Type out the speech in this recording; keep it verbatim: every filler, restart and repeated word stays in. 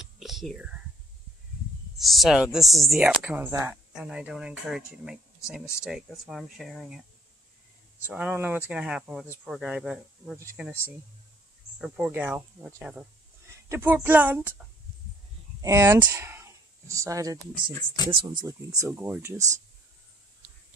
Here. So this is the outcome of that, and I don't encourage you to make the same mistake. That's why I'm sharing it. So I don't know what's gonna happen with this poor guy, but we're just gonna see. Or poor gal, whichever. The poor plant. And decided, since this one's looking so gorgeous,